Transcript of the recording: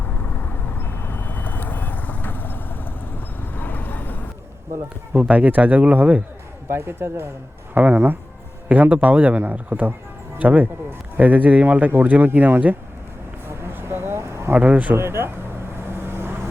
বলো। ও বাইকের চার্জারগুলো হবে? বাইকের চার্জার হবে না। হবে না? না, এখান তো পাওয়া যাবে না আর কোথাও যাবে। এই যে এই মালটা অরিজিনাল কী দাম আছে? 1800 টাকা। 1800।